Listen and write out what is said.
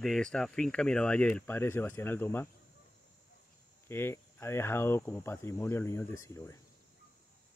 De esta finca Miravalle del padre Sebastián Aldoma, que ha dejado como patrimonio a los niños de Siloé.